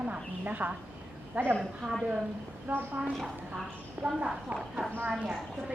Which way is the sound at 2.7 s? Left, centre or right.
Right.